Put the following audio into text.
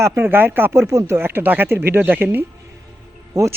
আপনার গায়ের কাপড় পর্যন্ত একটা ডাকাতির ভিডিও দেখেননি। ও।